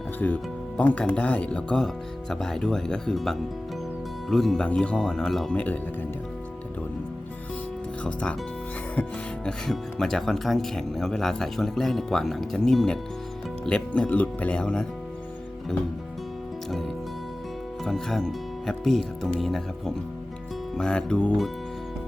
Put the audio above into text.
ก็คือป้องกันได้แล้วก็สบายด้วยก็คือบาง รุ่นบางยี่ห้อเนาะเราไม่เอ่ยแล้วกันเดี๋ยวจะโดน เขาสาป นะครับมันจะค่อนข้างแข็งนะครับเวลาใส่ช่วงแรกๆเนี่ยกว่าหนังจะนิ่มเนี่ย เล็บเนี่ยหลุดไปแล้วนะ เออ อะไร ค่อนข้าง happy กับตรงนี้นะครับผม มาดู